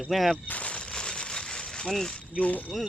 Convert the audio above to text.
นะครับ มันอยู่มัน